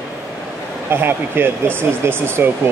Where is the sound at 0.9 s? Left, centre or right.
Right.